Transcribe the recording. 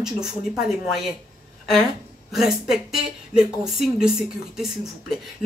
Tu ne fournis pas les moyens. Hein? Respectez les consignes de sécurité, s'il vous plaît.